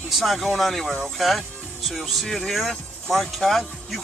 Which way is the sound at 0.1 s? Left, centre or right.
Centre.